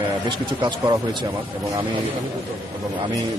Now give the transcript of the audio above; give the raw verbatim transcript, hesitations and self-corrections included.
বেশ কিছু কাজ করা হয়েছে আমার, এবং আমি এবং আমি।